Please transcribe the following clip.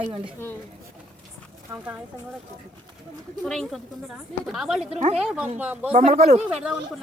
ఇదిగోండి. బొమ్మల కొలువు. పెడదాం అనుకున్నా.